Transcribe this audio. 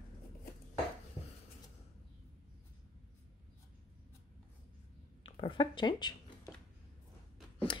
Perfect, change.